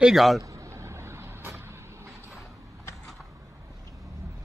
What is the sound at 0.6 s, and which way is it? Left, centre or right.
Vehicle, right.